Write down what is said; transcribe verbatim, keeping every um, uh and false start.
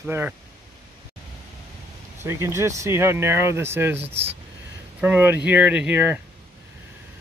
There. So you can just see how narrow this is. It's from about here to here.